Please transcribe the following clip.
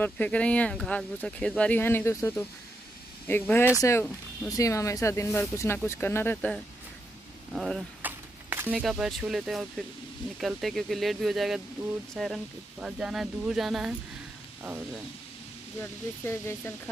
और फेंक रही हैं घास भूसा, खेत बारी है नहीं दोस्तों, तो एक भैंस है उसी में हमेशा दिन भर कुछ ना कुछ करना रहता है। और मम्मी का पैर छू लेते हैं और फिर निकलते हैं, क्योंकि लेट भी हो जाएगा, दूर शहरन के पास जाना है, दूर जाना है। और जल्दी से जैसन।